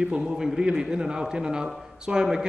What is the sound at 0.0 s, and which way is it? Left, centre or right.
A man's voice, centre.